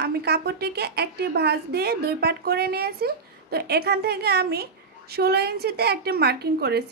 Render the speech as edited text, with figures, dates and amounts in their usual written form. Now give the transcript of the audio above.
আমি কাপড়টিকে একটি ভাঁজ দিয়ে দুই পাট করে নিয়েছি। তো এখান থেকে আমি 16 ইঞ্চিতে একটি মার্কিং করেছি।